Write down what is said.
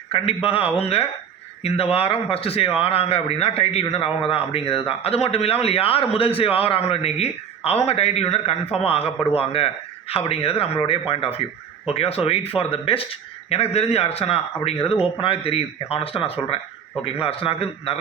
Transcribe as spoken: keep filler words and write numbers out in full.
கண்டிப்பாக அவங்க இந்த வாரம் ஃபஸ்ட்டு சேவ் ஆனாங்க அப்படின்னா டைட்டில் வின்னர் அவங்க தான் அப்படிங்கிறது தான். அது மட்டும் இல்லாமல் யார் முதல் சேவ் ஆகிறாங்களோ இன்னைக்கு, அவங்க டைட்டில் வின்னர் கன்ஃபார்மாக ஆகப்படுவாங்க அப்படிங்கிறது நம்மளுடைய point of view, ஓகேவா? So wait for the best. எனக்கு தெரிஞ்சு அர்ச்சனா அப்படிங்கிறது ஓப்பனாகவே தெரியுது. ஹானஸ்ட்டாக நான் சொல்கிறேன், ஓகேங்களா? அர்ச்சனாக்கு நிறைய.